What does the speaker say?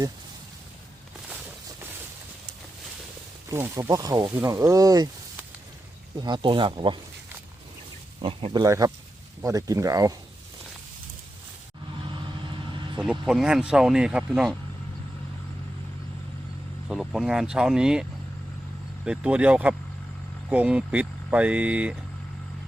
ช่วงเขาบ่เข่าพี่น้องเอ้ย คือหาตัวยากหรอวะ เอาไม่เป็นไรครับพอได้กินก็เอา สรุปผลงานเช้านี้ครับพี่น้อง สรุปผลงานเช้านี้ ได้ตัวเดียวครับ กงปิดไป